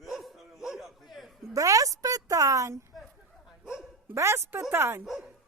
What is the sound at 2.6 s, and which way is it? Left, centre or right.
Speech, right.